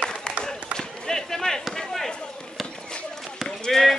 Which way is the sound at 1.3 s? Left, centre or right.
Centre.